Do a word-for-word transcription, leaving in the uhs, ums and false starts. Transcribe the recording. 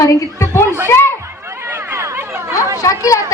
Kita pun share. Ha? Shakila.